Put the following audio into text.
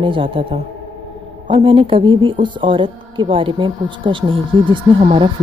जाता था और मैंने कभी भी उस औरत के बारे में पूछताछ नहीं की जिसने हमारा।